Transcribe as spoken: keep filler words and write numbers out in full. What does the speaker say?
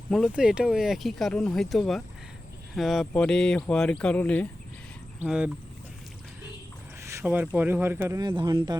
মূলত এটাও একই কারণ হয়তো বা পরে হওয়ার কারণে, সবার পরে হওয়ার কারণে ধানটা।